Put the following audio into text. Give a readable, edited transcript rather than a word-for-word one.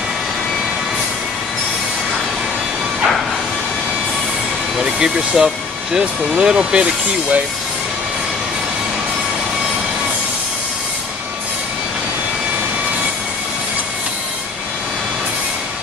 You want to give yourself just a little bit of keyway.